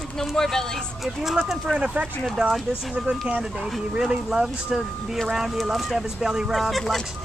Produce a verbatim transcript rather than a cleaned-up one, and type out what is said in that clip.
No more bellies. If you're looking for an affectionate dog, this is a good candidate. He really loves to be around you. He loves to have his belly rubbed, loves,